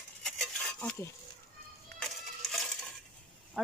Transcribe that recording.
Okay.